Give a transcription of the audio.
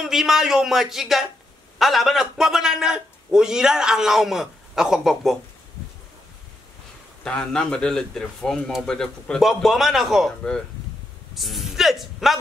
Nyɔnuvi ma yome tsi ge elabena kpɔ be nane wòyi ɖe alãwo me exɔ gbɔgbɔ. Ta na ame ɖe le dre vɔm mɔ be ɖe kukple. Gbɔgbɔ ma nexɔ. Straight. Ma.